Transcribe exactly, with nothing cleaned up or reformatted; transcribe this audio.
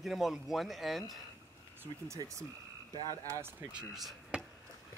Get him on one end so we can take some badass pictures.